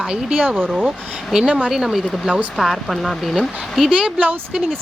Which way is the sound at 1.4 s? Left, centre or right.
Right.